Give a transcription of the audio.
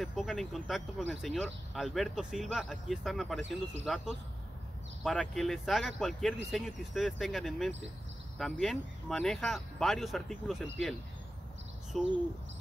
Se pongan en contacto con el señor Alberto Silva, aquí están apareciendo sus datos, para que les haga cualquier diseño que ustedes tengan en mente. También maneja varios artículos en piel. Su